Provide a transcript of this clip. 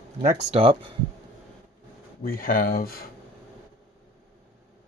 Next up, we have